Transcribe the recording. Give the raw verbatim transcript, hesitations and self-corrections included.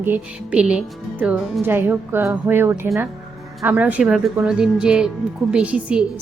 পেলে। তো যাই হোক, হয়ে ওঠে না। আমরাও সেভাবে কোনো দিন যে খুব বেশি।